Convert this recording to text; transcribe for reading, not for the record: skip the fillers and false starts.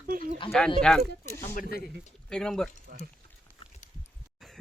छान छान. एक नंबर.